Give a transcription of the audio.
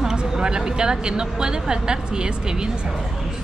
Vamos a probar la picada que no puede faltar si es que vienes a Veracruz.